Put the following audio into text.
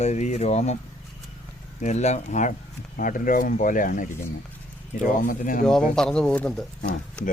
ഈ രോമം ഇതെല്ലാം ആട്ടിൻ രോമം പോലെയാണ് ഇരിക്കുന്നത്. ഈ രോമത്തിന് രോമം പറന്നു പോകുന്നുണ്ട്. ആ, ഇത്.